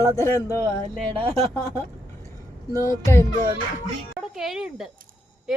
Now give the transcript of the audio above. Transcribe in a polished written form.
എന്തോ അല്ലേടാ, നോക്ക എന്തോ. അവിടെ കേഴിയുണ്ട്.